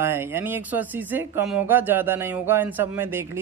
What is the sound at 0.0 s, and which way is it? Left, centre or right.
A man's voice, centre.